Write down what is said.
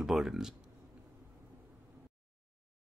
Burdens.